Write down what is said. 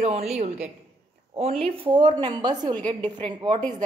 Only you will get. Only 4 numbers you will get different. What is that?